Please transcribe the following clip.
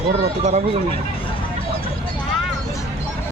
বড়রা তো তারা বুঝে।